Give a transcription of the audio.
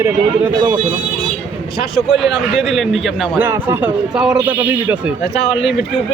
এটা কবুতরের এত দাম আছে না? 700 কইলেন, আমি দিয়ে দিলেন নাকি আপনি আমার? না, চাওয়ারও তো একটা লিমিট আছে। চাওয়ার লিমিট কি?